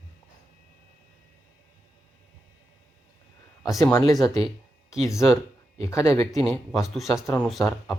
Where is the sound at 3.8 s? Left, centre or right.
Centre.